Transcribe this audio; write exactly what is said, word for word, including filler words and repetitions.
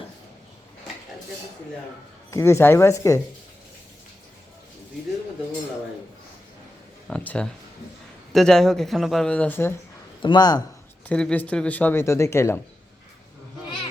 কি কইছে, আইবা আজকে? আচ্ছা, তো যাই হোক, এখানেও পারভেজ আছে। তো মা, three piece three piece সবই তো দেখে এলাম।